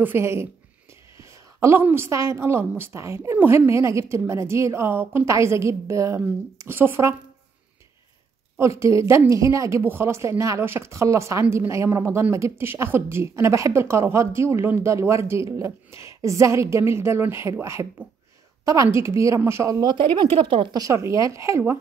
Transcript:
فيها إيه. الله المستعان، الله المستعان. المهم هنا جبت المناديل، كنت عايزه أجيب سفره، قلت دمني هنا أجيبه خلاص لأنها على وشك تخلص عندي من أيام رمضان ما جبتش، اخد دي. أنا بحب الكاروهات دي، واللون ده الوردي الزهري الجميل ده لون حلو احبه. طبعا دي كبيرة ما شاء الله، تقريبا كده ب 13 ريال، حلوة.